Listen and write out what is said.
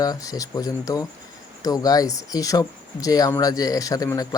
শেষ পর্যন্ত। তো গাইস, এইসব যে আমরা যে একসাথে মানে।